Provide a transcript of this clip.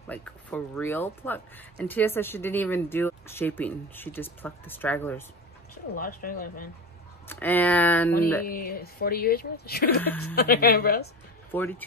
Like for real pluck. And Tia said she didn't even do shaping. She just plucked the stragglers. She had a lot of stragglers, man. And 20, 40 years worth of stragglers on her eyebrows. 42.